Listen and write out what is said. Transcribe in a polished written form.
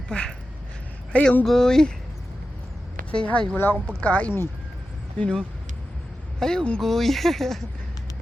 Pa. Hi, Unggoy. Say hi, wala akong pagkain eh. You know. Hi, Unggoy.